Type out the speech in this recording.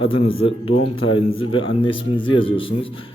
Adınızı, doğum tarihinizi ve anne isminizi yazıyorsunuz.